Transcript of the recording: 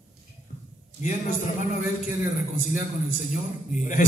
Bien, nuestro hermano Abel quiere reconciliar con el Señor.